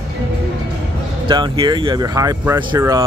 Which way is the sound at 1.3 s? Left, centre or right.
Centre.